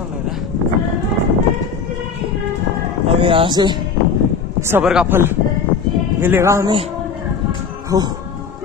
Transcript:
अब यहाँ से सब्र का फल मिलेगा हमें। हो।